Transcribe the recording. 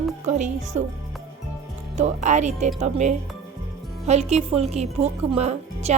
કરીશું. તો આ રીતે તમે હલકી ફુલકી ભૂખમાં ચા.